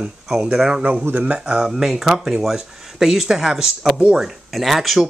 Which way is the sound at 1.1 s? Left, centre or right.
Right.